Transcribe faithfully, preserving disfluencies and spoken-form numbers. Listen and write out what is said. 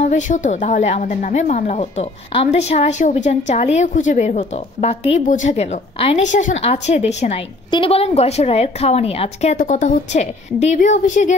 সমাবেশ হতো তাহলে আমাদের নামে মামলা হতো, আমাদের সারাশি অভিযান চালিয়ে খুঁজে বের হতো। বাকি বোঝা গেল আইনের শাসন আছে দেশে নাই। তিনি বলেন, গয়েশ্বর রায়ের খাওয়া নিয়ে আজকে এত কথা হচ্ছে, ডিবি অফিসে।